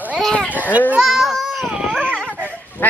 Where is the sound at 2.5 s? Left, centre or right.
Left.